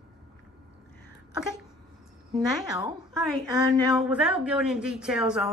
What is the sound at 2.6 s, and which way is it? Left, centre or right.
Speech, centre.